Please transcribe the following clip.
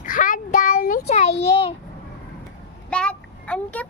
खाद डालनी चाहिए। बैग उनके।